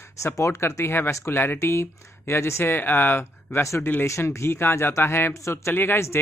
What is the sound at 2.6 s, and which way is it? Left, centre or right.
A man's voice, left.